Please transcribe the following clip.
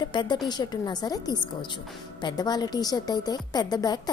పెద్ద టీషర్ట్ ఉన్నా సరే తీసుకోవచ్చు. పెద్దవాళ్ళ టీషర్ట్ అయితే పెద్ద బ్యాగ్.